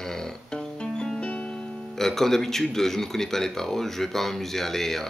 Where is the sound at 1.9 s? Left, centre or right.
Centre.